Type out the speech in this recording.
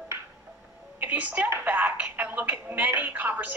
If you step back and look at many conversations.